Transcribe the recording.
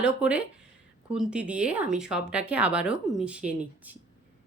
ভালো করে খুন্তি দিয়ে আমি সবটাকে আবারও মিশিয়ে নিচ্ছি।